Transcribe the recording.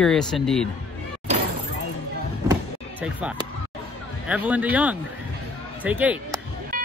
Curious indeed. Take 5. Evelyn DeYoung, take 8.